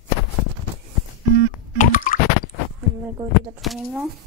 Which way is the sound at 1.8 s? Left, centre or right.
Left.